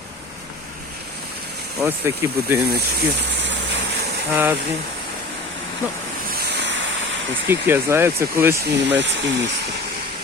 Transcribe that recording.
Ось такі будиночки гарні. Ну, наскільки я знаю, це колишнє німецьке місто.